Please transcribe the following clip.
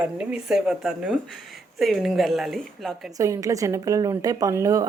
అన్నీ మిస్ అయిపోతాను. So evening వెళ్ళాలి. సో ఇంట్లో చిన్నపిల్లలు ఉంటే పనులు.